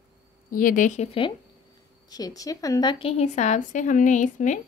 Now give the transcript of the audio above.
ये देखिए फ्रेंड, 6-6 फंदा के हिसाब से हमने इसमें।